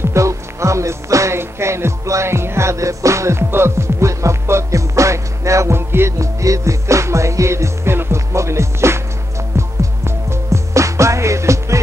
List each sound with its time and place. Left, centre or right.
0.1 s music: right
6.1 s music: right